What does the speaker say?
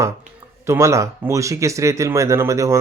तुम्हाला मुळशी केसरी येथील मैदानामध्ये होणार.